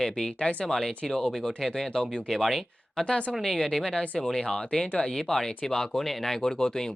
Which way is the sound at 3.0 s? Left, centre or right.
Centre.